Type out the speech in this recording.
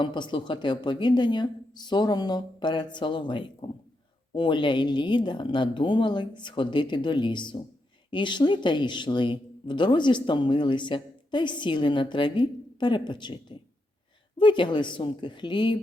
Послухати оповідання "Соромно перед соловейком". Оля і Ліда надумали сходити до лісу. І йшли та йшли, в дорозі стомилися та й сіли на траві перепочити. Витягли з сумки хліб.